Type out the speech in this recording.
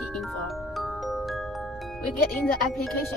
Info. We get in the application.